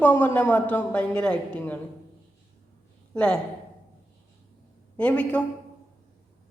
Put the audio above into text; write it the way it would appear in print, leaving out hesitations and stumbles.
പോകാൻ പറഞ്ഞാൽ മാത്രം ഭയങ്കര ആക്ടിങ് ആണ് അല്ലേ? നീ പൊയ്ക്കോ.